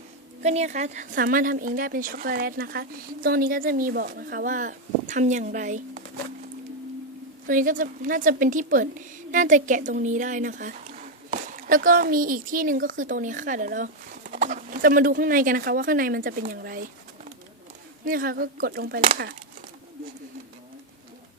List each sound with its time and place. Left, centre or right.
0.4 s a woman's voice: right
7.4 s a woman's voice: right
18.0 s a woman's voice: right